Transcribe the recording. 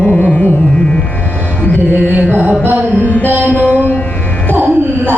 ದೇವ ಬಂದನು ತನ್ನ.